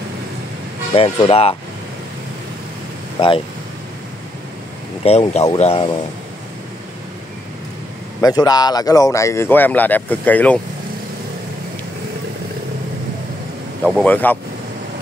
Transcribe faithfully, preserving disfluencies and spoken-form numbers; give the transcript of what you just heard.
Bensouda đây, kéo con chậu ra mà. Bensouda là cái lô này của em là đẹp cực kỳ luôn. Chậu bự bự không.